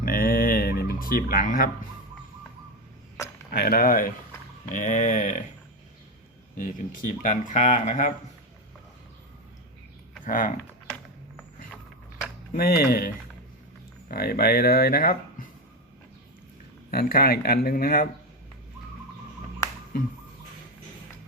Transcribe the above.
นี่เป็นคีบหลังครับ ไปเลย นี่เป็นคีบด้านข้างนะครับ ข้าง นี่ ใส่ไปเลยนะครับ ด้านข้างอีกอันหนึงนะครับ